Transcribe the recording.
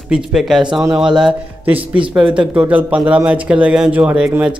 Pitch पे कैसा होने वाला है। तो इस पिच पे अभी तक टोटल 15 मैच खेले गए हैं, जो हर एक मैच।